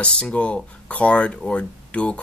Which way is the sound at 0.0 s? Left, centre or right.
Centre.